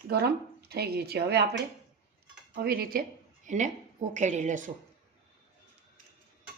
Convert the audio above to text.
ગરમ થઈ ગઈ છે. હવે આપણે આવી રીતે એને ઉખેડી લેશું.